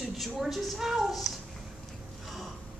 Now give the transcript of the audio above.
To George's house.